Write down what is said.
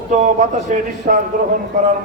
বাতাসে নিঃশ্বাস গ্রহণ করার।